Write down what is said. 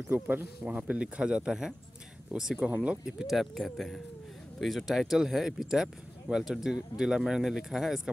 के ऊपर वहाँ पे लिखा जाता है, तो उसी को हम लोग एपिटैप कहते हैं। तो ये जो टाइटल है एपिटैप, वाल्टर डिलामेयर ने लिखा है, इसका।